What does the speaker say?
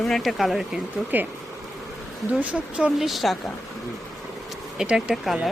একটা কালার কিন্তু, ওকে, 240 টাকা। এটা একটা কালার।